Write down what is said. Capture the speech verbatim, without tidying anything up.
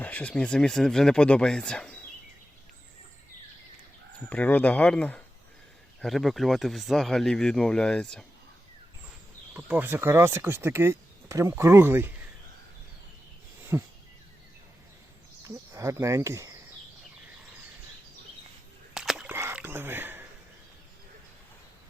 Щось мені це місце вже не подобається. Природа гарна, риба клювати взагалі відмовляється. Попався карасик ось такий, прям круглий. Гарненький. Пливи.